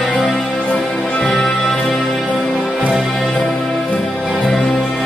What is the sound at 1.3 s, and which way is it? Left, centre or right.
Music, centre.